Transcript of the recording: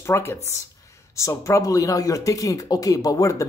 Sprockets. So probably now you're thinking, okay, but where the